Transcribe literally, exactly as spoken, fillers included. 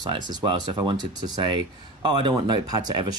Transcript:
Sites as well. So if I wanted to say, oh, I don't want Notepad to ever